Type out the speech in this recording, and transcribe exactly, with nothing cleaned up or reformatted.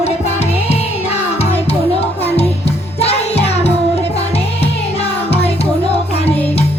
প্রাণে না হয় কোনোখানে, চাহিয়া মোর প্রাণে না হয় কোনোখানে।